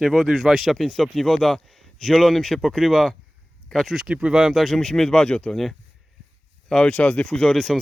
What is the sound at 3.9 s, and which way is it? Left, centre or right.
Speech, centre.